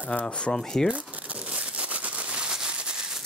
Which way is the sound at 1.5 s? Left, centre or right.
Right.